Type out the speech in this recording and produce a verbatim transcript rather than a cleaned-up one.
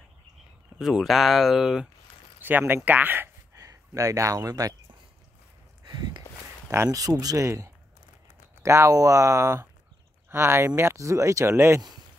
Rủ ra xem đánh cá. Đây đào mới bạch tán sum xuê này. Cao uh, hai mét rưỡi trở lên.